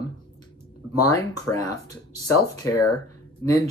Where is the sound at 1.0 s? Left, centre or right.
Centre.